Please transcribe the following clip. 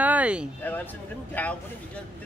Ơi. Dạ, em xin kính chào quý vị.